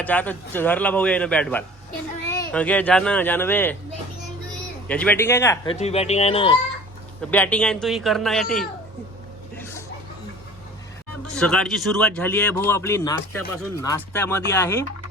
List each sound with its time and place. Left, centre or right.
0.0 s a man's voice: centre
4.9 s speech: centre
7.2 s a man's voice: centre
11.3 s a man's voice: centre